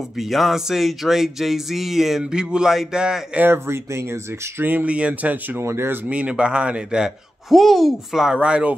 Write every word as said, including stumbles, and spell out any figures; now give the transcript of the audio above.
Beyonce, Drake, Jay-Z, and people like that, everything is extremely intentional and there's meaning behind it that, whoo, fly right over.